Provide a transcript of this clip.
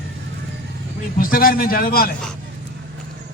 ఇప్పుడు ఈ పుస్తకాన్ని మేము చదవాలి.